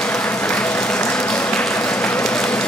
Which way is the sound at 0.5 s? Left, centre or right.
Centre.